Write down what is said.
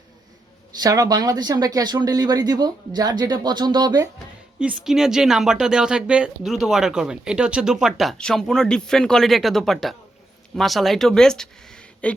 সারা বাংলাদেশে আমরা cash on delivery দিব। যার যেটা পছন্দ হবে স্ক্রিনের যে নাম্বারটা দেওয়া থাকবে দ্রুত অর্ডার করবেন। এটা হচ্ছে দোপাট্টা, সম্পূর্ণ ডিফারেন্ট কোয়ালিটি একটা দোপাট্টা, মাশাআল্লাহ, এটাও বেস্ট। এই।